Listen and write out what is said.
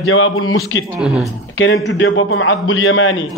Jawaabul muskit. Keneen tuddee boppam Adbul Yamaani.